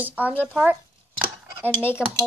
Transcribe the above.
His arms apart and make him hold.